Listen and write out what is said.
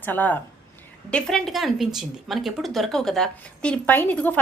చాలా డిఫరెంట్గా అనిపించింది. మనకి ఎప్పుడు దొరకవు కదా. దీనిపైన ఇదిగో.